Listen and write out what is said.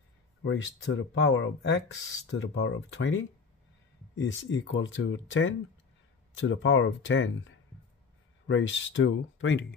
raised to the power of x to the power of 20 is equal to 10 to the power of 10 raised to 20.